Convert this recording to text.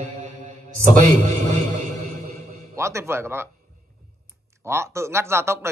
Speed. Quá tuyệt vời các bác ạ. Đó, tự ngắt gia tốc.